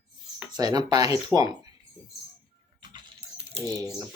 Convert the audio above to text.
ใส่น้ำปลาให้ท่วม นี่น้ำปลา